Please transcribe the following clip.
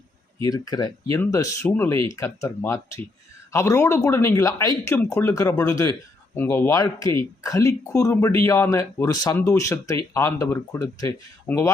இருக்கிற எந்த சூழ்நிலையை கர்த்தர் மாற்றி அவரோடு கூட நீங்கள் ஐக்கியம் கொள்ளுகிற பொழுது உங்க வாழ்க்கை களி கூறும்படியான ஒரு சந்தோஷத்தை ஆண்டவர் கொடுத்து உங்க.